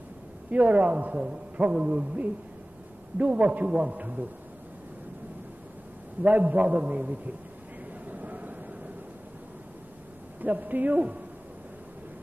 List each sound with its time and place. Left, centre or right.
0.5 s a man's voice: right
6.2 s a man's voice: right
8.1 s vehicle: right
10.4 s a man's voice: right